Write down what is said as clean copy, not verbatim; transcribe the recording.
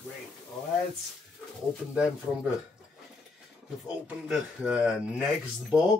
Wait, let's open them from the... We've opened the next box.